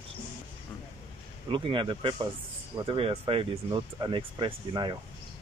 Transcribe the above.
Looking at the papers, whatever he has filed is not an express denial.